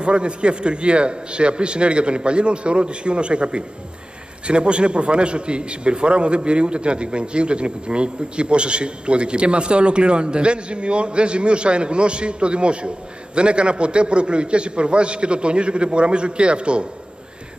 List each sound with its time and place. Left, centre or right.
0.0 s a man's voice: right